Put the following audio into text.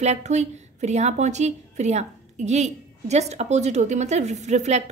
Reflect हुई, फिर यहाँ पहुंची, फिर यहाँ, ये जस्ट अपोजिट होती है, मतलब रिफ्लेक्ट।